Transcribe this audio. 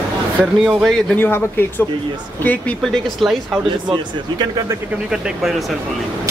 Phirni ho gayi, then you have a cake. So cake, yes. Cake, people take a slice. How does it work? Yes. You can cut the cake and you can take by yourself only.